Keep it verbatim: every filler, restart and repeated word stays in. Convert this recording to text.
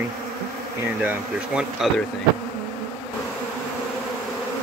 And uh, there's one other thing.